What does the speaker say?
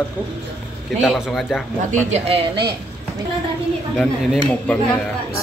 Kita langsung aja mukbang. Dan ini mukbangnya ya.